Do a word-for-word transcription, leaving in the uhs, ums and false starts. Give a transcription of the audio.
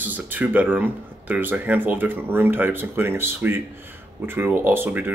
This is a two bedroom. There's a handful of different room types, including a suite, which we will also be doing.